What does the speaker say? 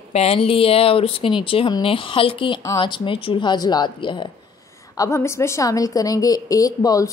Pan लिया है और उसके नीचे हमने हल्की आंच में चूल्हा जला दिया है। अब हम इसमें शामिल करेंगे एक बाउल।